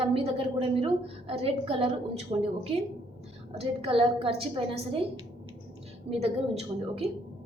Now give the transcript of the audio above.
మీ దగ్గర కూడా మీరు రెడ్ కలర్ ఉంచుకోండి. Okay, red colour kerchief అయినా సరే మీ దగ్గర ఉంచుకోండి. ఓకే.